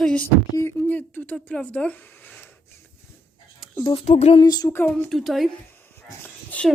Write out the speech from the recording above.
To jest taki, nie tutaj prawda, bo w programie szukałem tutaj.